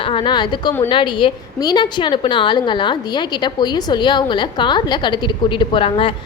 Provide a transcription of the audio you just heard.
ஆனால் அதுக்கு முன்னாடியே மீனாட்சி அனுப்புன ஆளுங்கெல்லாம் தியா கிட்ட பொய்ய சொல்லி அவங்கள காரில் கடத்திட்டு கூட்டிகிட்டு போகிறாங்க.